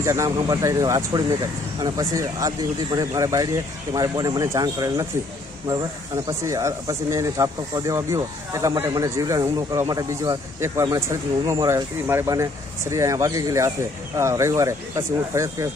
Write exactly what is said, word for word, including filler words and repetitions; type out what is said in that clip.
બીજા નામ સાંભળતા એને હાથ છોડી મેં અને પછી આજ દી સુધી મને મારા બાયડીએ કે મારા બોને મને જાણ કરેલ નથી, બરાબર. અને પછી પછી મેં એને ઠાપકો દેવા ગયો એટલા માટે મને જીવલેણ હુમલો કરવા માટે બીજી વાર એકવાર મને છરીથી હુમલો મરાયો. એ મારી બાને છરી અહીંયા વાગી ગયેલી હાથે રવિવારે. પછી હું ફરિયાદ.